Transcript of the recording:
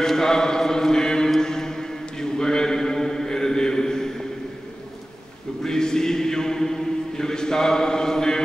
Estava com Deus e o Verbo era Deus. No princípio, Ele estava com Deus.